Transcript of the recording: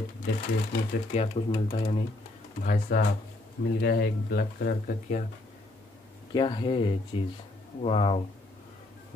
देखते हैं इसमें से क्या कुछ मिलता है या नहीं। भाई साहब मिल गया है एक ब्लैक कलर का, क्या क्या है ये चीज़, वाह।